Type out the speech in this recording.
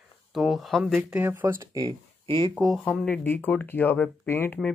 तो हम देखते हैं फर्स्ट ए को हमने डीकोड किया हुआ है पेंट में।